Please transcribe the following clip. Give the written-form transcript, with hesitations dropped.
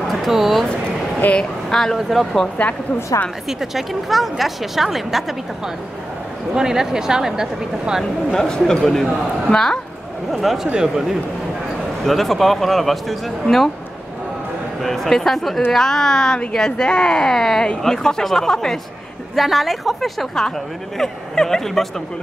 כתוב, לא, זה לא פה, זה היה כתוב שם. עשית צ'ק-אין כבר? גש ישר לעמדת הביטחון. בוא נלך ישר לעמדת הביטחון. הנעל שלי אבנים. מה? הנעל שלי אבנים. את יודעת איפה פעם האחרונה לבשתי את זה? נו. בגלל זה, מחופש לחופש. זה הנעלי חופש שלך. תאמיני לי, רק ללבוש אותם כל.